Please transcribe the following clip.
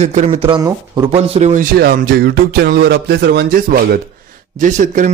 शेतकरी मित्रांनो, रुपाल सूर्यवंशी आमच्या यूट्यूब चॅनलवर आपले सर्वांचे स्वागत. जे शेतकरी.